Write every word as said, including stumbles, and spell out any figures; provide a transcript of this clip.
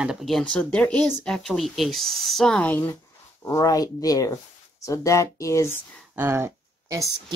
Up again. So there is actually a sign right there. So that is uh, S K.